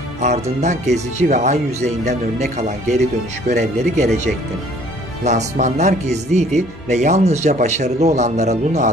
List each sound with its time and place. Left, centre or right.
0.2 s speech: right